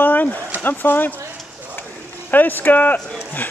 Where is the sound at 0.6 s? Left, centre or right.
Left.